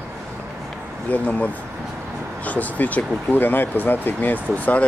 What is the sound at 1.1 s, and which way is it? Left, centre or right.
Speech, left.